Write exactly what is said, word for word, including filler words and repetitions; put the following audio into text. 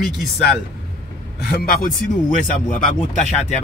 Mi ki sal. M pa konn si nou wè sa m wè a, pa gon tach atè a.